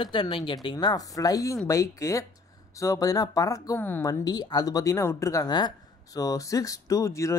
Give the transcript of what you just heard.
அடுத்து என்னன்னு கேட்டிங்கன்னா flying bike. So பார்த்தீங்கன்னா பறக்கும் வண்டி, அது பார்த்தீங்கன்னா விட்டுருக்காங்க. ஸோ 6200.